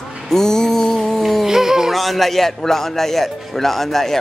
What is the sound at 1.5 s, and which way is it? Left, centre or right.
Speech, centre.